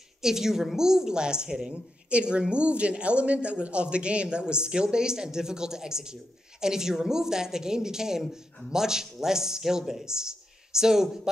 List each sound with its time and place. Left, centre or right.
0.2 s a woman's voice: centre